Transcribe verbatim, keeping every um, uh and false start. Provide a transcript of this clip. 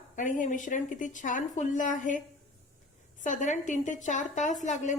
आणि हे मिश्रण किती छान फुललं आहे. साधारण तीन ते चार तास लागले.